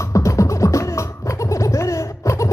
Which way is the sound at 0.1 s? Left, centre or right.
Left.